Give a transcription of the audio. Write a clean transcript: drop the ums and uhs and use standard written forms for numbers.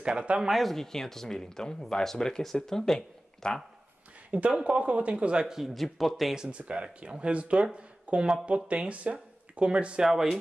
Cara tá mais do que 500 mili, então vai sobreaquecer também, tá? Então qual que eu vou ter que usar aqui de potência desse cara aqui? É um resistor com uma potência comercial aí.